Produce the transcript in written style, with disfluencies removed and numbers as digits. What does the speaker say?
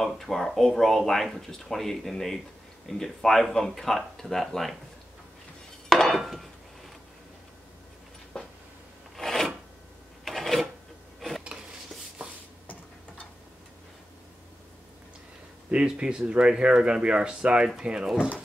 Out to our overall length, which is 28 1/8, and get 5 of them cut to that length. These pieces right here are going to be our side panels.